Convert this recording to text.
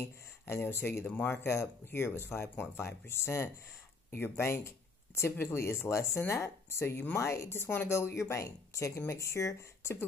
And they'll tell you the markup. Here it was 5.5%. Your bank typically is less than that, so you might just want to go with your bank. Check and make sure. Typically,